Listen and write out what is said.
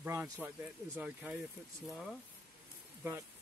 Branch like that is okay if it's lower, but